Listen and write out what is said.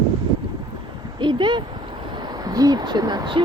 Іде дівчина чи